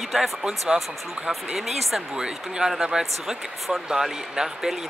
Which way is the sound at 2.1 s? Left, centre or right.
Centre.